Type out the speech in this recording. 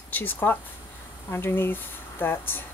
cheesecloth underneath that